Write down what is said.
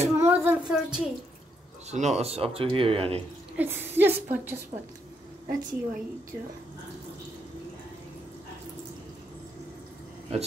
More than 30. So no, it's up to here يعني. It's just put. Let's see what you do.